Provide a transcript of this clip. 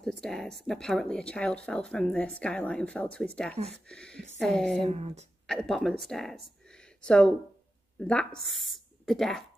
The stairs, and apparently a child fell from the skylight and fell to his death. So sad. At the bottom of the stairs. So that's the death.